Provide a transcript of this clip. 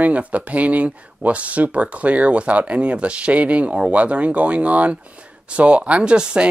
If the painting was super clear without any of the shading or weathering going on. So I'm just saying.